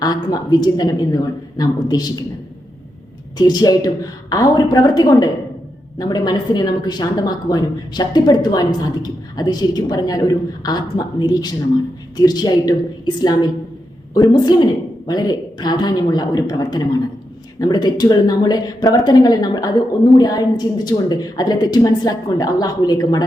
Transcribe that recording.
ആത്മവിചിന്തനം എന്ന് നാം ഉദ്ദേശിക്കുന്നത്. തീർച്ചയായിട്ടും ആ ഒരു പ്രവൃത്തി കൊണ്ട് നമ്മുടെ മനസ്സിനെ നമുക്ക് ശാന്തമാക്കുവാനും ശക്തിപ്പെടുത്തുവാനും സാധിക്കും. അത് ശരിക്കും പറഞ്ഞാൽ ഒരു ആത്മനിരീക്ഷണമാണ്. തീർച്ചയായിട്ടും ഇസ്ലാമിൽ ഒരു മുസ്ലിമിന് വളരെ പ്രാധാന്യമുള്ള ഒരു പ്രവർത്തനമാണത്. നമ്മുടെ തെറ്റുകൾ, നമ്മുടെ പ്രവർത്തനങ്ങളിൽ നമ്മൾ അത് ഒന്നുകൂടി ആഴ്ന്ന് ചിന്തിച്ചുകൊണ്ട് അതിലെ തെറ്റ് മനസ്സിലാക്കിക്കൊണ്ട് അള്ളാഹുവിലേക്ക് മടങ്ങാൻ.